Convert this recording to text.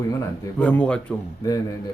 보이면 안 되고. 외모가 좀. 네네네.